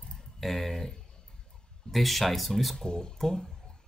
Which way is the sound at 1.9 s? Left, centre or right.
Centre.